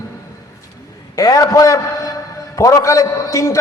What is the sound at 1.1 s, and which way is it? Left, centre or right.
A man's voice, left.